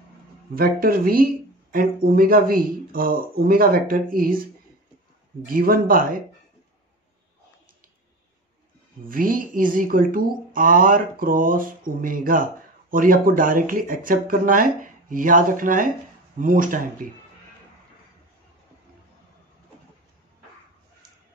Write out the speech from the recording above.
Vector v and omega vector is given by v is equal to r cross omega, और ये आपको directly accept करना है, याद रखना है, मोस्ट IMP।